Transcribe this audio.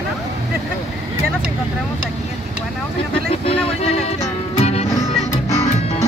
Ya nos encontramos aquí en Tijuana. Vamos a cantarles una bonita canción.